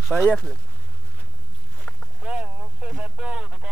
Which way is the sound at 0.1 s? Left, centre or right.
Right.